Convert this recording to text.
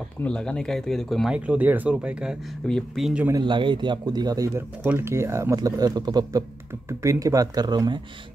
आपको लगाने का है तो ये देखो माइक लो 150 रुपये का है। अब ये पिन जो मैंने लगाई थी आपको दिखा था इधर खोल के, मतलब पिन की बात कर रहा हूँ मैं।